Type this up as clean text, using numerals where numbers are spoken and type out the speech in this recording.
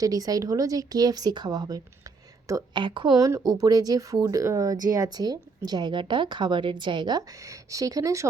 Decide হলো যে KFC খাওয়া হবে। তো এখন উপরে যে ফুড যে আছে জায়গাটা, খাবারের জায়গা, সেখানে।